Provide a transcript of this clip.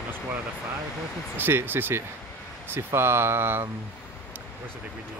Una scuola da fare, come funziona? Sì. Si fa. Voi siete qui di